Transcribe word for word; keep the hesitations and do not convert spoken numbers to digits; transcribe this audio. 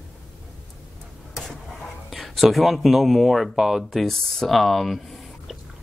So if you want to know more about this um,